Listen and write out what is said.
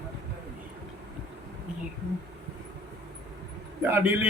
આ ડીલી.